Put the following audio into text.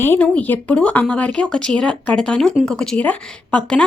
నేను ఎప్పుడూ అమ్మవారికి ఒక చీర కడతాను, ఇంకొక చీర పక్కన.